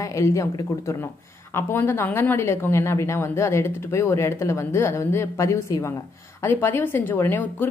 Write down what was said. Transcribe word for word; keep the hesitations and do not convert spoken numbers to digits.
எழுதி அவங்ககிட்ட கொடுத்துடணும். அப்போ வந்து அந்த அங்கன்வாடியில் இருக்கவங்க என்ன அப்படின்னா வந்து அதை எடுத்துகிட்டு போய் ஒரு இடத்துல வந்து அதை வந்து பதிவு செய்வாங்க. அதை பதிவு செஞ்ச உடனே ஒரு குறி.